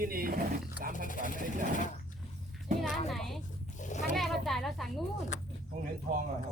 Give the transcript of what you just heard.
ที่นี่3,000กว่าไม่ได้จ่าย นี่ร้านไหน ครั้งแรกเราจ่ายเราสั่งนู่น ของเหรียญทองอะครับ